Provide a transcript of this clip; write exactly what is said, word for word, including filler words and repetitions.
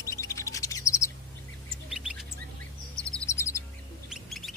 (no speech)